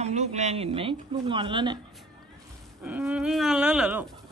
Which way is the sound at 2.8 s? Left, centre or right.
Centre.